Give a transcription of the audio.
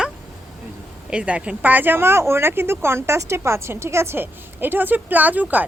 এই দেখেন পায়জামা ওড়না কিন্তু কন্ট্রাস্টে পাচ্ছেন, ঠিক আছে? এটা হচ্ছে প্লাজো কাট।